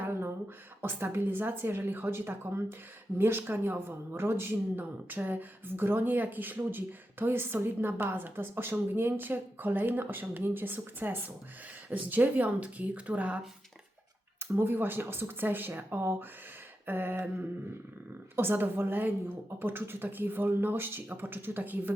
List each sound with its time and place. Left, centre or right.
0.0 s a sound: right
0.8 s speech: right
4.8 s speech: right
14.5 s speech: right
18.3 s speech: right